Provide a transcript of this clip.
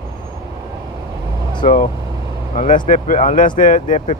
So unless they're